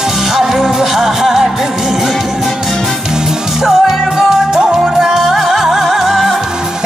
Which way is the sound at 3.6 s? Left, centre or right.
Centre.